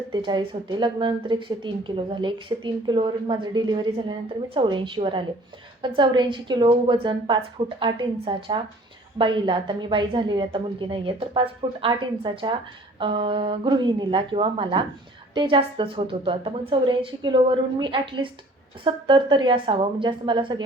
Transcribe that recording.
47 होते. लग्नानंतर 103 किलो झाले. 103 किलोवरून माझं डिलिव्हरी झाल्यानंतर मी 84वर आले. पण 84 किलो वजन 5 फूट 8 इंचाच्या बाईला, आता मी बाई झालेली, आता मुलगी नाही आहे, तर 5 फूट 8 इंचाच्या गृहिणीला किंवा मला ते जास्तच होत होतं. आता मग 84 किलोवरून मी ॲटलिस्ट 70 तरी असावं, म्हणजे असं मला सगळे.